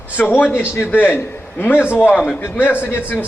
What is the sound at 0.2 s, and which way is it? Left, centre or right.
Speech, left.